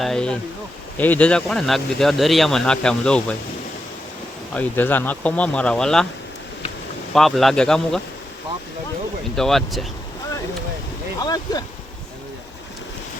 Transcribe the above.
એવી ધજા કોણે નાખી દીધી? આ દરિયામાં નાખે આમ જોવું ભાઈ, આવી ધજા નાખોમાં મારા વાલા પાપ લાગે કામુકા. પાપ લાગે હો ભાઈ. એ તો વાત છે. આવે છે.